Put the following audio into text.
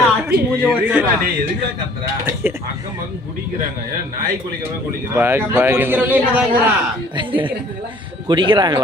எதுக்குடா டேய், எதுக்குடா கத்துற? அக்கம் பக்கம் குடிக்கிறாங்க. ஏன் நாய் குளிக்கிறவன் குளிக்கிறான். பாக் பாக். குடிக்கிறாங்களா?